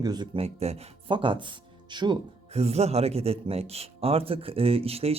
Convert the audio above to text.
Gözükmekte. Fakat şu hızlı hareket etmek, artık işleyiş